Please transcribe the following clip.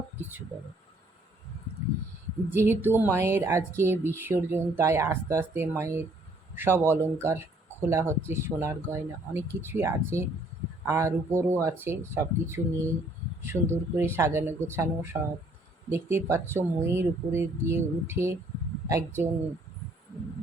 কিছু বড়। যেহেতু মায়ের আজকে বিসর্জন, তাই আস্তে আস্তে মায়ের সব অলংকার খোলা হচ্ছে, সোনার গয়না অনেক কিছুই আছে আর উপরও আছে, সব কিছু নিয়েই সুন্দর করে সাজানো গোছানো সব দেখতেই পাচ্ছ। ময়ূর উপরে দিয়ে উঠে একজন।